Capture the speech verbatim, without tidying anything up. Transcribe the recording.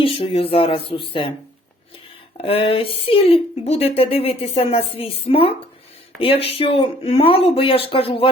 Мішую зараз усе. Е, Сіль будете дивитися на свій смак. Якщо мало, бо я ж кажу,